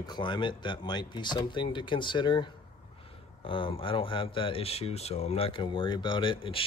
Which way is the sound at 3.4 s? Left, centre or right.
Centre.